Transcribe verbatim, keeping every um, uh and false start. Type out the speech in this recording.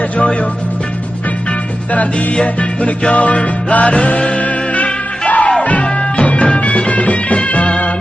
줘요. 떠난 뒤에 흐는 겨울 나를.